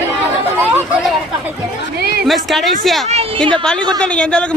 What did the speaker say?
miss, கடைசியா இந்த பள்ளிக்கூடத்தை நீங்க எந்த அளவுக்கு